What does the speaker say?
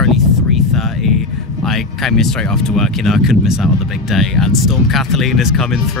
Currently 3:30. I came here straight after work, you know, I couldn't miss out on the big day, and Storm Kathleen is coming through.